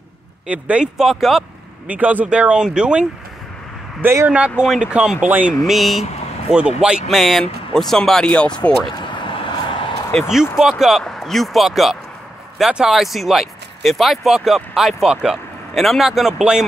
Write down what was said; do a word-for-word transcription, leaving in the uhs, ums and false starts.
If they fuck up because of their own doing, they are not going to come blame me or the white man or somebody else for it. If you fuck up, you fuck up. That's how I see life. If I fuck up, I fuck up. And I'm not gonna blame